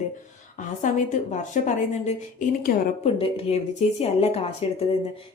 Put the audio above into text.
ആ സമയത്ത് വർഷ പറയുന്നുണ്ട്, എനിക്ക് ഉറപ്പുണ്ട് രേവതി ചേച്ചി അല്ല കാശെടുത്തതെന്ന്.